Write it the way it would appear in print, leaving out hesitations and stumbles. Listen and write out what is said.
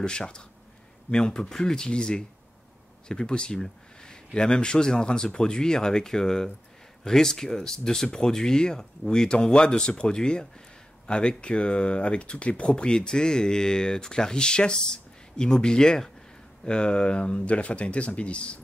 Le Chartre. Mais on ne peut plus l'utiliser. C'est plus possible. Et la même chose est en train de se produire avec risque de se produire, ou est en voie de se produire, avec toutes les propriétés et toute la richesse immobilière de la fraternité Saint-Pie X.